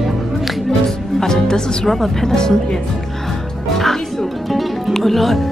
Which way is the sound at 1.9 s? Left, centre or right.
Centre.